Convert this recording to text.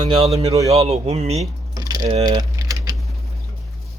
Yağlı Miro, yağlı Hummi.